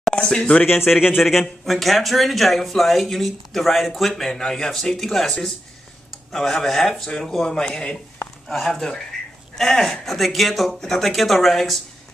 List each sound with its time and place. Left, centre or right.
0.1 s speech: centre
0.4 s speech: left
0.8 s speech: centre